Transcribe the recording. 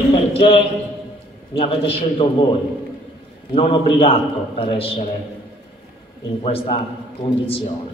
Perché mi avete scelto voi, non obbligato per essere in questa condizione.